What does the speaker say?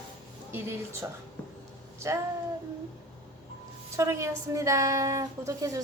1일초. 짠! 초록이었습니다. 구독해주세요.